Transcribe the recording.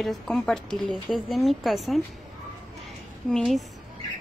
Quiero compartirles desde mi casa mis